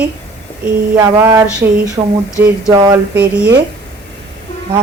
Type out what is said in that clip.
এই আবার সেই সমুদ্রের জল পেরিয়ে।